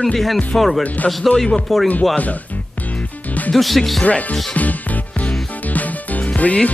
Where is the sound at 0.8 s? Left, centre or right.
Left.